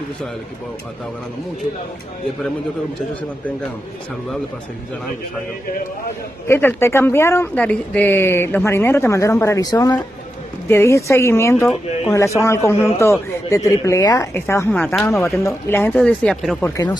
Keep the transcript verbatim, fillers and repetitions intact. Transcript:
Tú sabes, el equipo ha estado ganando mucho y esperemos yo que los muchachos se mantengan saludables para seguir ganando, ¿sabes? ¿Qué tal? Te cambiaron de, de los Marineros, te mandaron para Arizona. Te dije seguimiento con relación al conjunto de Triple A, estabas matando, batiendo, y la gente decía, pero ¿por qué no?